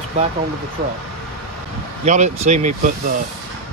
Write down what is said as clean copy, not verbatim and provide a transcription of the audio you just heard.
Back onto the truck. Y'all didn't see me put the